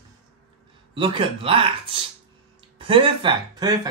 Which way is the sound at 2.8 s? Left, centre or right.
Centre.